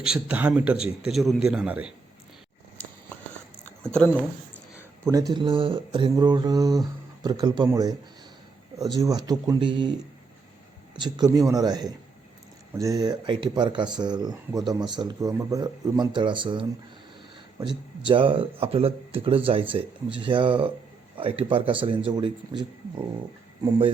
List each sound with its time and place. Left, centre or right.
0.0 s a man's voice: centre
3.8 s a man's voice: centre
4.8 s speech: centre
10.9 s speech: centre